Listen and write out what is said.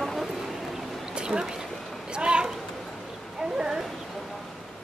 Sí, mi vida. Espera.